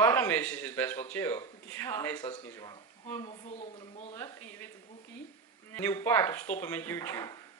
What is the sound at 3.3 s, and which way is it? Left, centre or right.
Speech, left.